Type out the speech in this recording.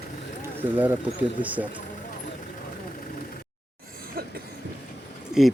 Селера по 50. І